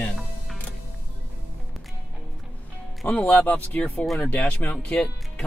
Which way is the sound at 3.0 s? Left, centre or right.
Left.